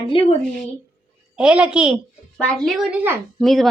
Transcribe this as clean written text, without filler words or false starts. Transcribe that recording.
बांधली कोणी? ए लकी. बांधली कोणी सांग. मीच.